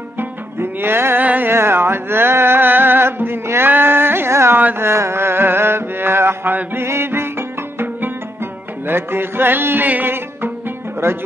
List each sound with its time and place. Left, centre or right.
0.2 s music: right
11.0 s speech: right